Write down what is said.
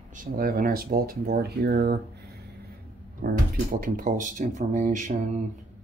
So they have a nice bulletin board here where people can post information.